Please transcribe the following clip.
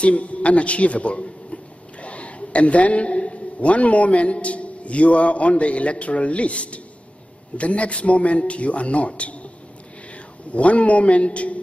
Seem unachievable. And then one moment you are on the electoral list, the next moment you are not. One moment